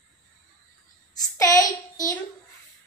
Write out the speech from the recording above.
Stay in.